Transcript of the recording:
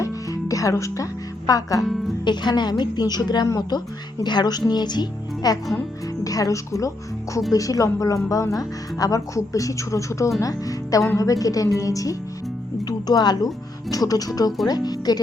ঢ্যাঁড়সটা পাকা। এখানে আমি 300 গ্রাম মতো ঢ্যাঁড়স নিয়েছি। এখন ঢ্যাঁড়সগুলো খুব বেশি লম্বা লম্বাও না, আবার খুব বেশি ছোট ছোটও না, তেমনভাবে কেটে নিয়েছি। দুটো আলু ছোট ছোট করে কেটে।